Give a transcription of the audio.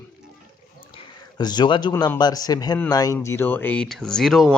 যোগাযোগ নাম্বার 790801।